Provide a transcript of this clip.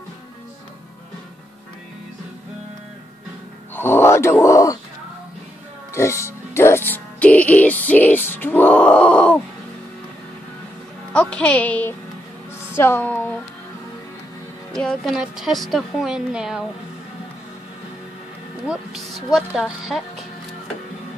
This DEC strong. Okay, so we are gonna test the horn now. Whoops, what the heck?